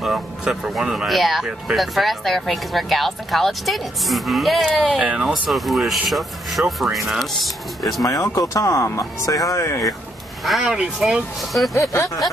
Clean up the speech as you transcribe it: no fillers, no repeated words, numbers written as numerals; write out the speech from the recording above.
Well, except for one of them, we had to pay but for us, they were free because we're Gallatin College students. Mm-hmm. Yay! And also, who is chauffeuring us is my Uncle Tom. Say hi. Howdy, folks.